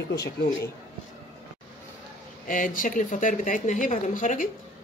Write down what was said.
شكلهم إيه. دي شكل الفطاير بتاعتنا اهي بعد ما خرجت.